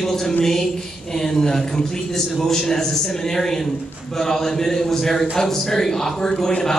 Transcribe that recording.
Able to make and complete this devotion as a seminarian, but I'll admit I was very awkward going about.